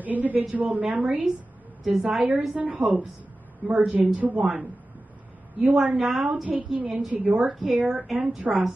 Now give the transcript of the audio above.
Individual memories, desires, and hopes merge into one. You are now taking into your care and trust.